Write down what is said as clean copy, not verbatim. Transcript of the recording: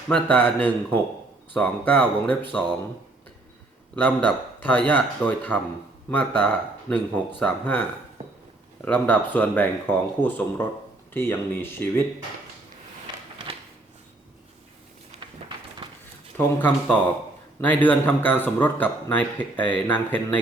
มาตรา 1629 วงเล็บ 2 ลำดับทายาทโดยธรรม มาตรา 1635 ลำดับส่วนแบ่งของคู่สมรสที่ยังมีชีวิต ธงคำตอบ นายเดือนทำการสมรสกับนางเพนใน